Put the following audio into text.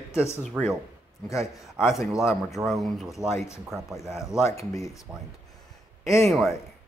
This is real, okay? I think a lot of them are drones with lights and crap like that. A lot can be explained. Anyway.